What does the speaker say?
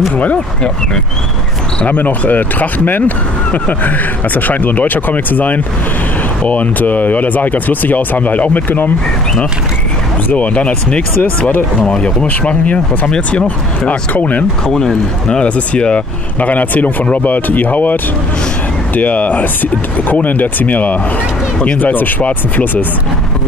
Schon weiter? Ja. Okay. Dann haben wir noch Trachtman. Das scheint so ein deutscher Comic zu sein. Und ja, der sah halt ganz lustig aus, haben wir halt auch mitgenommen. Ne? So, und dann als nächstes, warte, nochmal hier rummachen hier. Was haben wir jetzt hier noch? Ah, Conan. Conan. Na, das ist hier nach einer Erzählung von Robert E. Howard, der Conan der Cimmerier, jenseits des Schwarzen Flusses.